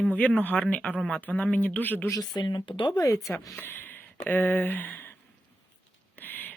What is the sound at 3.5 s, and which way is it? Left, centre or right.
Speech, left.